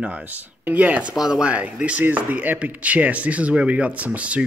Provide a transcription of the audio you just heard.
Knows. And yes, by the way, this is the epic chest. This is where we got some